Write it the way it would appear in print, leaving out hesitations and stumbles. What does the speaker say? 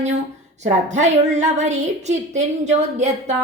ശ്രദ്ധയുള്ള പരീക്ഷിത്തിൻ ചോദ്യത്താൽ.